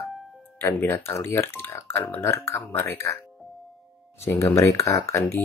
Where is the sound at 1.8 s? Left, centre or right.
Left.